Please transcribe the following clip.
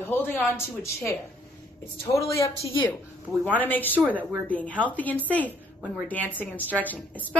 Holding on to a chair. It's totally up to you, but we want to make sure that we're being healthy and safe when we're dancing and stretching, especially.